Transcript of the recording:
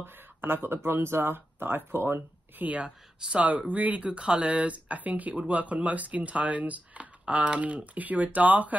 And I've got the bronzer that I've put on here. So really good colours. I think it would work on most skin tones. If you're a darker